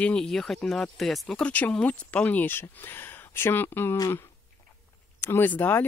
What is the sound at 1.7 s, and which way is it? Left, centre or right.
Speech, left.